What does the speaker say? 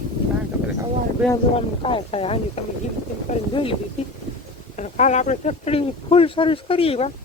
કારણ કે પછી સવારે બે દોવાનું કાંઈ થાય. હાંજે તમે જીમ તેમ કરીને જોઈ લીધી હતી. અને કાલ આપણે ટ્રેક્ટરની ફૂલ સર્વિસ કરીએ.